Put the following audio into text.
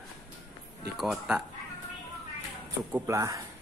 Di kota. Cukuplah.